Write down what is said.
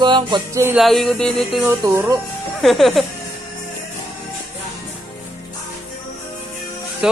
Ang kotse, lagi ko din tinuturo. So,